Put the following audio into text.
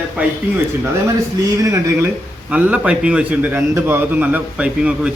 Piping വെച്ചിട്ടുണ്ട്. അതേമാതിരി സ്ലീവിന് കണ്ടിട്ട് നിങ്ങൾ നല്ല പൈപ്പിംഗ് വെച്ചിട്ടുണ്ട്. രണ്ട് ഭാഗത്തും നല്ല പൈപ്പിംഗ് ഒക്കെ.